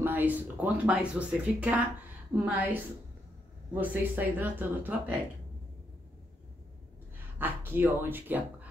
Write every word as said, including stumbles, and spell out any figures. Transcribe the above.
Mas quanto mais você ficar, mais você está hidratando a tua pele. Aqui, ó, onde que a,